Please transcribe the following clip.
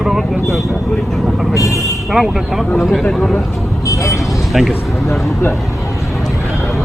ಜಾಸ್ತಿ ಆಗುತ್ತೆ, ಕಡಿಮೆ. ಚೆನ್ನಾಗಿ ಊಟ ಚೆನ್ನಾಗಿ. Thank you.